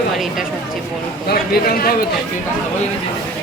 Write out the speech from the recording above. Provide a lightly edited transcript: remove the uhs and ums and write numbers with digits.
আমার এটা সবচেয়ে বড় কষ্ট।